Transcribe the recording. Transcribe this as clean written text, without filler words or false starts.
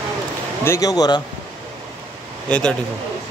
دې کې وګوره A34.